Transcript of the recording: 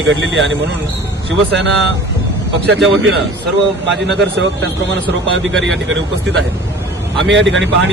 घडलेली आहे आणि म्हणून शिवसेना पक्षाच्या वतीनं सर्व माजी नगरसेवक, त्याचप्रमाणे सर्व पदाधिकारी या ठिकाणी उपस्थित आहेत. आम्ही या ठिकाणी पाहणी.